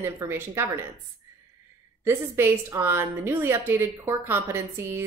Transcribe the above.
Information governance. This is based on the newly updated core competencies.